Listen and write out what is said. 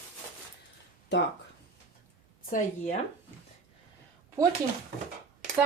Так, це є. Потім це.